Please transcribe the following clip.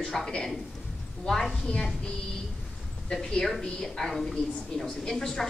Truck it in. Why can't the pier be, I don't know if it needs, some infrastructure.